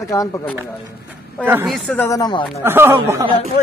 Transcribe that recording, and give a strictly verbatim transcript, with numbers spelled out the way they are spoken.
कान पकड़ लो यार, बीस से ज्यादा ना मारना।